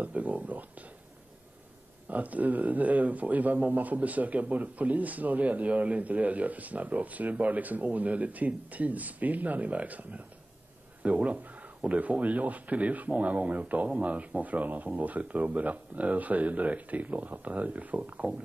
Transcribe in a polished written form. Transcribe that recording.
Att begå brott. Att i vad mån man får besöka polisen och redogöra eller inte redogöra för sina brott, så är det bara liksom onödig tidsspillan i verksamheten. Jo då. Och det får vi oss till livs många gånger utav de här små fröna som då sitter och säger direkt till oss att det här är ju fullkomligt.